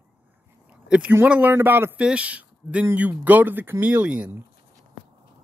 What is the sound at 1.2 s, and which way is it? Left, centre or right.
Speech, right.